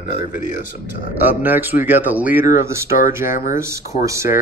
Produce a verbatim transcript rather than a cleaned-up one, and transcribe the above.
Another video sometime. Up next, we've got the leader of the Starjammers, Corsair.